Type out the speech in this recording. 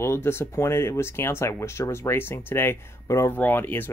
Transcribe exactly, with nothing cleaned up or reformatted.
A little disappointed it was canceled. I wish there was racing today, but overall it is.